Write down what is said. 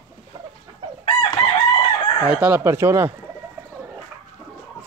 Ahí está la perchona.